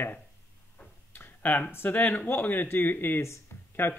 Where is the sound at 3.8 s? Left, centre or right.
Left.